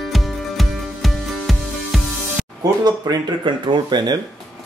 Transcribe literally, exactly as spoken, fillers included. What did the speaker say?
Go to the printer control panel.